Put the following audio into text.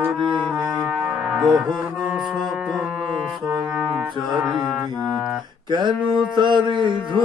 গহন স্বপন সঞ্চারিণী, কেন তারে?